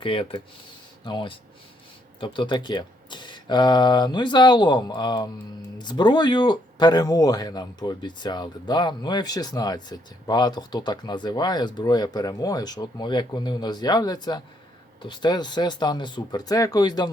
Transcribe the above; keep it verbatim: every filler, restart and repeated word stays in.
Ракети. Ось. Тобто таке. Е, ну і загалом, ем, зброю перемоги нам пообіцяли. Да? Ну, F шістнадцять. Багато хто так називає, зброя перемоги, що от, мов, як вони у нас з'являться, то все, все стане супер. Це я колись давно.